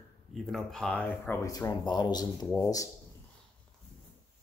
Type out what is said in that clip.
Even up high, probably throwing bottles into the walls.